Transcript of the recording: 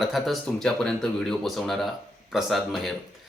अर्थातच तुमच्यापर्यंत व्हिडिओ पोचवणारा प्रसाद मेहेर.